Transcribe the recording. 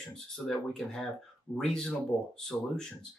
So that we can have reasonable solutions.